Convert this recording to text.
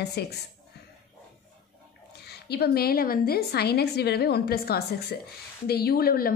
X. இப்போ மேலே வந்து sin x divide by 1 plus cos x. இந்த யூவில் உள்ள.